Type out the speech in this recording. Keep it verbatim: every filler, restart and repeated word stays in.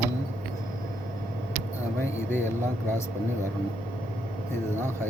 அவன் இதையெல்லாம் கிராஸ் பண்ணி வரணும். இதுதான்.